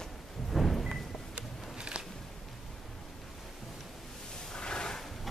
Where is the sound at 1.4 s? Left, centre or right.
Right.